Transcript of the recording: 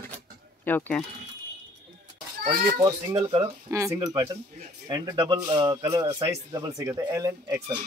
Okay. Only for single colour, single pattern and double colour, size double ಸಿಗುತ್ತೆ, L and XL.